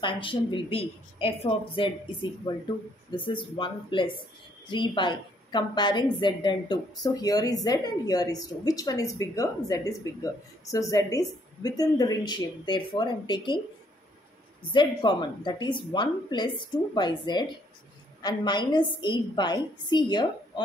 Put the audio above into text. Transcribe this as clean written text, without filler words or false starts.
Expansion will be f of z is equal to, this is 1 plus 3 by, comparing z and 2. So here is z and here is 2. Which one is bigger? Z is bigger. So z is within the ring shape. Therefore, I am taking z common, that is 1 plus 2 by z and minus 8 by, see here,